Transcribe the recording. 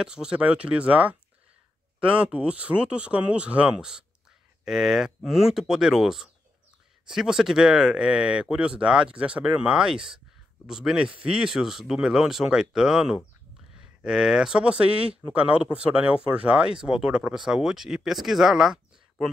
Você vai utilizar tanto os frutos como os ramos. É muito poderoso. Se você tiver curiosidade, quiser saber mais dos benefícios do melão de São Caetano, é só você ir no canal do professor Daniel Forjaz, o autor da Própria Saúde, e pesquisar lá por